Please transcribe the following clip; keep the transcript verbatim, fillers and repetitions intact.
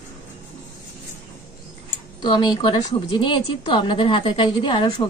তো আমি এই কটা সবজি নিয়েছি। তো আপনাদের হাতের কাছে যদি আরও সবজি